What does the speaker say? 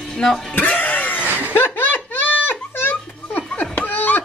No.